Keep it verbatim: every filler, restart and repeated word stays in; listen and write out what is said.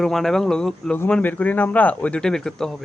মান এবং লঘু লঘুমান বের করি না আমরা, ওই দুটো বের করতে হবে।